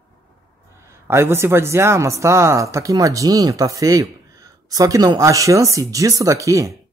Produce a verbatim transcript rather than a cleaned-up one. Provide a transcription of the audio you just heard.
Aí você vai dizer, ah, mas tá, tá queimadinho, tá feio. Só que não, a chance disso daqui